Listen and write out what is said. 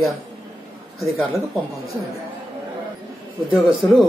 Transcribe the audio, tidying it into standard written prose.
అధికారులకు పంపాల్సి ఉంది. ఉద్యోగస్తులు.